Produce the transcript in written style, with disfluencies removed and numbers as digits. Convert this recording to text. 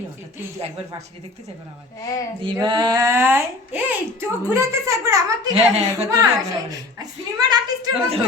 হঠাৎ করে একবার মাসিকে দেখতেছে, একবার আমার। হ্যাঁ। দিভাই। এই চোখ ঘুরাইতেছে একবার আমার থেকে। হ্যাঁ, একবার তোর, একবার আমার। সিনেমার আর্টিস্টের মতো।